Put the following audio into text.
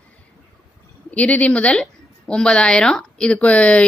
இறுதி முதல் 9,000. இதுக்கு.